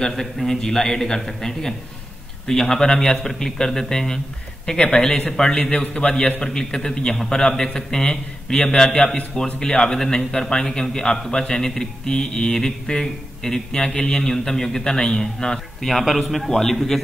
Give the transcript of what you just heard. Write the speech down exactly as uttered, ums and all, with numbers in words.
कर सकते हैं, जिला ऐड कर सकते हैं, ठीक है। तो यहाँ पर हम यस पर क्लिक कर देते हैं, ठीक है। पहले इसे पढ़ लीजिए, उसके बाद यस पर क्लिक करते हैं। तो यहाँ पर आप देख सकते हैं, प्रिय अभ्यर्थी आप इस कोर्स के लिए आवेदन नहीं कर पाएंगे क्योंकि आपके पास चयनित रिक्ति रिक्त रिक्तियां के लिए न्यूनतम योग्यता नहीं है ना। तो यहाँ पर उसमें क्वालिफिकेशन।